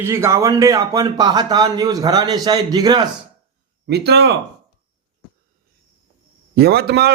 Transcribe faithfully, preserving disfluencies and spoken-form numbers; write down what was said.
जी गावंडे. आपण पाहत आहात न्यूज घराणेशाही दिग्रस. मित्र, यवतमाळ.